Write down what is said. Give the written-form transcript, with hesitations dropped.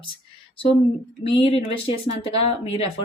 So మీరు invest చేసినంతగా, మీరు effort.